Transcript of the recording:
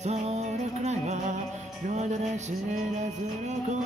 そのくらいは両手で知らずの。